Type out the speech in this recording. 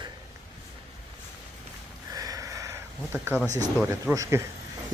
Ось така у нас історія. Трошки.